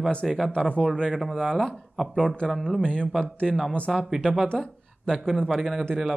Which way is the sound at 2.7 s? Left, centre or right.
Centre.